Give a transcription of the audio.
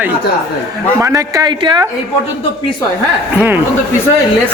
মানে কাইটা এই পর্যন্ত পিস হয়, হ্যাঁ, এই পর্যন্ত পিস হয়। লেস।